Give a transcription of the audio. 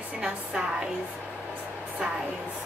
In a size.